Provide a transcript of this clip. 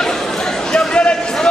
Viens bien la distance.